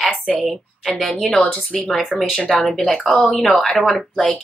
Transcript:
essay, and then, you know, just leave my information down and be like, oh, you know, I don't want to like